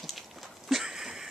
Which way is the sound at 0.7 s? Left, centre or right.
Centre.